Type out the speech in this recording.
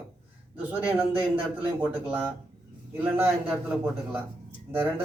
இந்த சூரியன் வந்து இந்த இடத்துலையும் போட்டுக்கலாம், இல்லைன்னா இந்த இடத்துல போட்டுக்கலாம். இந்த ரெண்டு.